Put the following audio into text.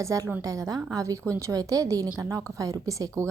బజార్లు ఉంటాయి కదా, అవి కొంచెం అయితే దీనికన్నా ఒక 5 రూపీస్ ఎక్కువగా.